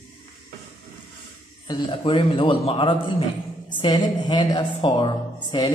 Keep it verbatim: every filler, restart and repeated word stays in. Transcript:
الأكواريوم اللي هو المعرض المائي. سالم had a farm. سالم.